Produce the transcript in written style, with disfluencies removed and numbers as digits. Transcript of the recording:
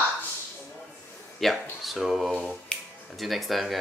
Yeah, so until next time, guys.